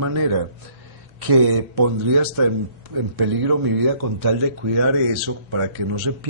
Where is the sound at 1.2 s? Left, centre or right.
Right.